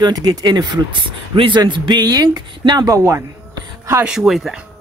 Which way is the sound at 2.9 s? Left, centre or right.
Right.